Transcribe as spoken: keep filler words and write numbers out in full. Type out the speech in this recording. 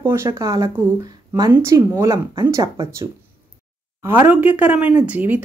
పోషకాలకు మంచి మూలం అని చెప్పచ్చు. ఆరోగ్యకరమైన జీవితం.